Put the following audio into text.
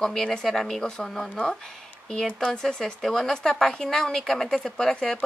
Conviene ser amigos o no, ¿no? Y entonces, bueno, esta página únicamente se puede acceder por